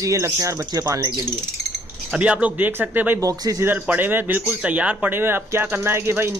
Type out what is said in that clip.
ये लगते हैं यार बच्चे पालने के लिए। अभी आप लोग देख सकते हैं भाई बॉक्सेस इधर पड़े हुए हैं, बिल्कुल तैयार पड़े हुए हैं। अब क्या करना है कि भाई।